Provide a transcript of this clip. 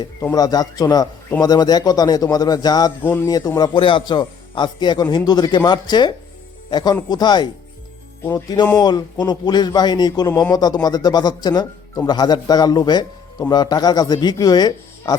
তোমরা যাচ্ছ না, তোমাদের মধ্যে একতা নেই, তোমাদের মধ্যে জাত গুণ নিয়ে তোমরা পড়ে আছো। আজকে এখন হিন্দুদেরকে মারছে, এখন কোথায় কোনো তৃণমূল, কোনো পুলিশ বাহিনী, কোনো মমতা তোমাদের তো বাঁচাচ্ছে না। তোমরা হাজার টাকার লোভে, তোমরা টাকার কাছে বিক্রি হয়ে।